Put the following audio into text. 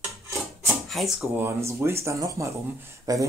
Heiß geworden ist, rühre ich es dann nochmal um, weil wenn